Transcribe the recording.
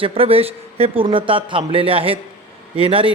प्रवेश हे पूर्णतः थांबलेले आहेत. येणारी.